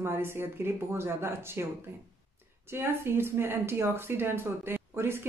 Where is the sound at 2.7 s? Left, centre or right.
Right.